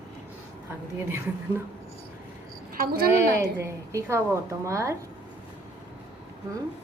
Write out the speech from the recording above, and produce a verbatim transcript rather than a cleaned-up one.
হাগু দিয়ে দেবে না। হাগু জানো না। এই যে, কি খবর তোমার? হুম।